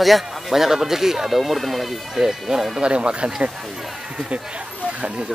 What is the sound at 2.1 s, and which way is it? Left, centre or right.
Speech, centre.